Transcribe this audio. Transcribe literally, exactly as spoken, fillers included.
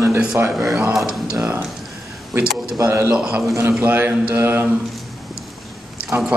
And they fight very hard, and uh, we talked about it a lot how we're going to play, and um, I'm quite.